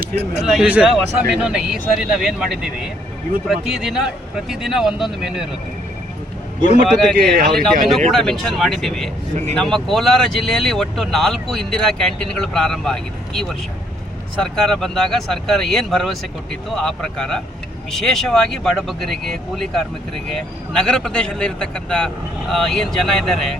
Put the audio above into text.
ಅಲ್ಲ, ಈಗ ಹೊಸ ಮೆನುನ ಈ ಸಾರಿ ನಾವೇನು ಮಾಡಿದ್ದೀವಿ, ಪ್ರತಿದಿನ ಪ್ರತಿದಿನ ಒಂದೊಂದು ಮೆನು ಇರುತ್ತೆ. ಗುಣಮಟ್ಟದ ಹಾಗಾಗಿ ಅಲ್ಲಿ ನಾವು ಮೆನು ಕೂಡ ಮೆನ್ಷನ್ ಮಾಡಿದ್ದೀವಿ. ನಮ್ಮ ಕೋಲಾರ ಜಿಲ್ಲೆಯಲ್ಲಿ ಒಟ್ಟು 4 ಇಂದಿರಾ ಕ್ಯಾಂಟೀನ್ಗಳು ಪ್ರಾರಂಭ ಆಗಿದೆ ಈ ವರ್ಷ. ಸರ್ಕಾರ ಬಂದಾಗ ಸರ್ಕಾರ ಏನು ಭರವಸೆ ಕೊಟ್ಟಿತ್ತು, ಆ ಪ್ರಕಾರ ವಿಶೇಷವಾಗಿ ಬಡಬಗ್ಗರಿಗೆ, ಕೂಲಿ ಕಾರ್ಮಿಕರಿಗೆ, ನಗರ ಪ್ರದೇಶದಲ್ಲಿರ್ತಕ್ಕಂಥ ಏನು ಜನ ಇದ್ದಾರೆ.